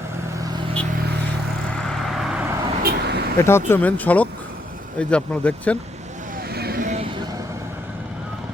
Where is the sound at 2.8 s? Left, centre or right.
Right.